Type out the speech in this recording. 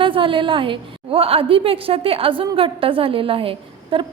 झालेलं आहे व आधीपेक्षा ते अजून घट्ट झालेलं आहे. तर.